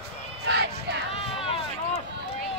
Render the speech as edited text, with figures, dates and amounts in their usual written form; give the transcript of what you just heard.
Touchdown.